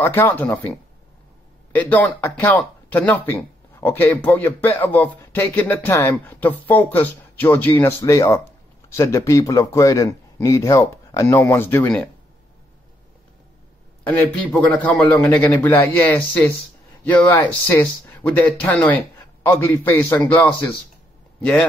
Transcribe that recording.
Account to nothing. It don't account to nothing. Okay, bro, you're better off taking the time to focus. Georgina Slater said the people of Croydon need help and no one's doing it. And then people are going to come along and they're going to be like, yeah, sis, you're right, sis, with their tannoy, ugly face and glasses. Yeah?